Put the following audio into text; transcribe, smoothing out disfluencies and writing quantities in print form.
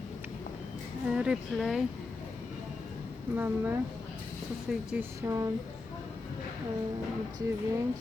Ripley mamy 169.